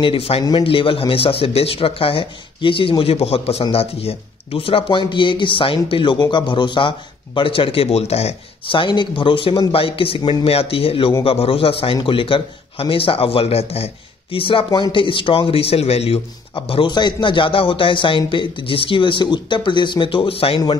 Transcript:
ने refinement level हमेशा से बेस्ट रखा है, ये चीज़ मुझे बहुत पसंद आती है। दूसरा पॉइंट ये है कि साइन पे लोगों का भरोसा बढ़ चढ़ के बोलता है। साइन एक भरोसेमंद बाइक के सेगमेंट में आती है, लोगों का भरोसा साइन को लेकर हमेशा अव्वल रहता है। तीसरा पॉइंट है strong resale value. अब भरोसा इतना ज़्यादा होता है साइन पे जिसकी वजह से उत्तर प्रदेश में तो साइन।